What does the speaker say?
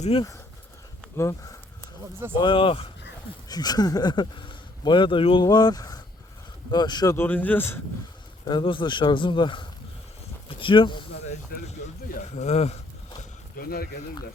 Duruyor. Lan bayağı bayağı da yol var. Daha aşağı doğru ineceğiz. Yani dostlar, şarjım da bitiyor. Onlar ejderi gördü ya. Döner gelirler.